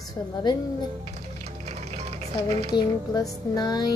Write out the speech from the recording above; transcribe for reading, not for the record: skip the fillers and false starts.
11. 17 plus 9.